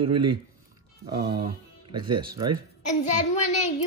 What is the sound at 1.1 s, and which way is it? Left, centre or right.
Speech, right.